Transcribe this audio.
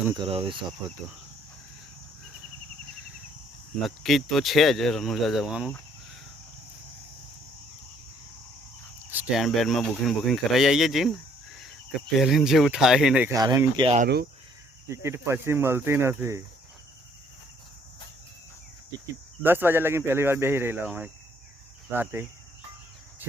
કરાવે સફર તો નક્કી તો છે જ રણુજા જવાનું. સ્ટેન્ડ બેડમાં બુકિંગ કરાવી આવીએ જઈને કે પહેલી જેવું થાય નહીં, કારણ કે આરું ટિકિટ પછી મળતી નથી. ટિકિટ 10 વાગ્યા લગીને પહેલી વાર બેસી રહેલા હોય રાતે.